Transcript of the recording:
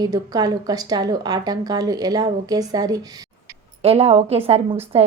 దుఃఖాలు, కష్టాలు, ఆటంకాలు ఎలా ఒకేసారి ముగుస్తాయి.